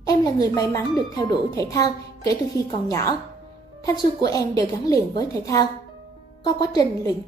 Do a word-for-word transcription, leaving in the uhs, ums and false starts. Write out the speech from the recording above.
Em là người may mắn được theo đuổi thể thao kể từ khi còn nhỏ. Thanh xuân của em đều gắn liền với thể thao. Qua quá trình luyện.